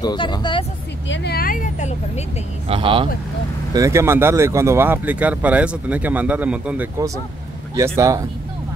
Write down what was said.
Un carrito de esos, si tiene aire, te lo permiten. Y si no, pues no. Tenés que mandarle, cuando vas a aplicar para eso, tenés que mandarle un montón de cosas. Ya está.